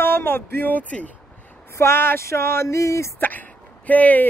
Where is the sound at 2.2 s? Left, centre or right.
Left.